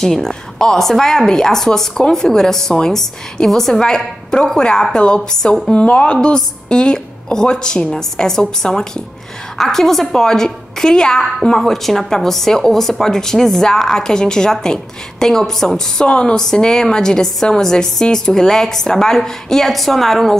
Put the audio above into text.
Ó, você vai abrir as suas configurações e você vai procurar pela opção modos e rotinas, essa opção aqui. Aqui você pode criar uma rotina para você ou você pode utilizar a que a gente já tem. Tem a opção de sono, cinema, direção, exercício, relax, trabalho e adicionar um novo